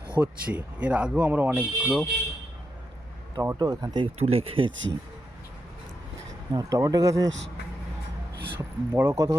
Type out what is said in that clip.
হচ্ছে। এর আগেও আমরা অনেকগুলো টমেটো এখান থেকে তুলে খেয়েছি। টমেটো গাছের সব বড় কথা।